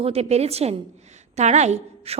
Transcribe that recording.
হতে পেরেছেন, তারাই।